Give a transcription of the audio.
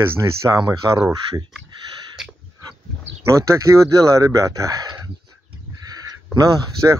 Самый хороший. Вот такие вот дела, ребята. Ну, всех.